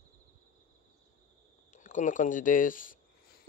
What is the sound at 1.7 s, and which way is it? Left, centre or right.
Speech, left.